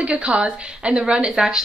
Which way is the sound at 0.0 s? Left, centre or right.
Right.